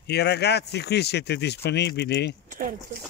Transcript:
I ragazzi qui siete disponibili? Certo.